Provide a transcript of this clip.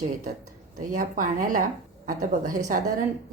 येतात. तर या पाण्याला आता बघा, हे साधारण.